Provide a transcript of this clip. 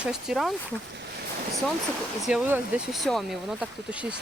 6 ранку, і сонце з'явилось десь о 7. Воно так тут у 6.